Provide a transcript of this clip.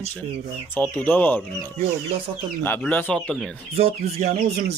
Chiqaveradi. Sotuvda bor bundan. Yo'q, bular sotilmaydi. Ha, bular sotilmaydi. Zot buzgani o'zimiz.